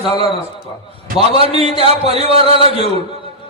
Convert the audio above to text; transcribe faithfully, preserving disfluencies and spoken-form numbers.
झाला नसता. बाबांनी त्या परिवाराला घेऊन.